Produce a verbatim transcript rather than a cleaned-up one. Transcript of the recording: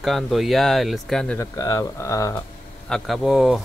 Ya el escáner acabó.